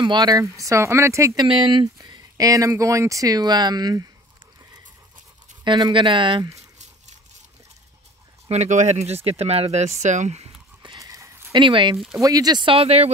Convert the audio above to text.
Water. So I'm going to take them in, and I'm going to go ahead and just get them out of this. So anyway, what you just saw there